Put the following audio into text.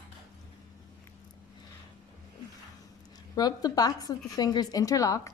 Rub the backs of the fingers interlocked.